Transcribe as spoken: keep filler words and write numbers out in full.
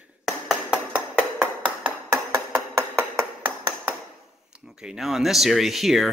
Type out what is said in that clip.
Okay, now on this area here,